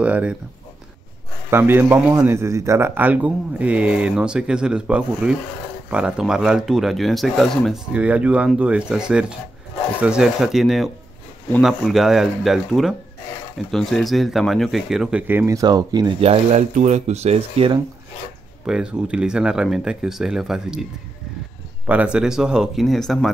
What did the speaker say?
De arena. También vamos a necesitar algo, no sé qué se les pueda ocurrir, para tomar la altura. Yo en este caso me estoy ayudando de esta cercha. Esta cercha tiene una pulgada de altura, entonces ese es el tamaño que quiero que queden mis adoquines. Ya la altura que ustedes quieran, pues utilizan la herramienta que ustedes les facilite. Para hacer esos adoquines, estas